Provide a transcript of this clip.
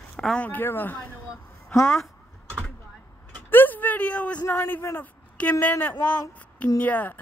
I don't give a... Goodbye, Noah. Huh? Goodbye. This video is not even a fucking minute long fucking yet.